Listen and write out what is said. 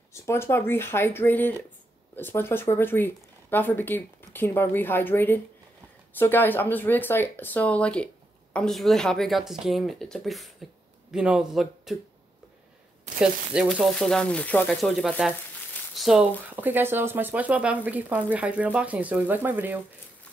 SpongeBob Rehydrated, SpongeBob SquarePants Battle for Bikini Bottom Rehydrated. So guys, I'm just really excited. So like, I'm just really happy I got this game. It took me, like, you know, like, because it was also down in the truck. I told you about that. So, okay guys, so that was my SpongeBob Battle for Bikini Bottom Rehydrated unboxing. So if you like my video,